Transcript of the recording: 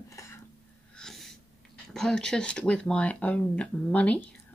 Purchased with my own money.